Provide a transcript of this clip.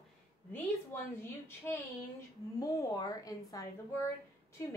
These ones you change more inside of the word to